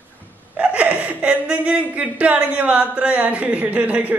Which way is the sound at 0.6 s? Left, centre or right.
Centre.